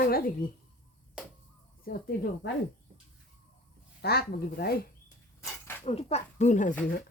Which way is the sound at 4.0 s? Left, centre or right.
Left.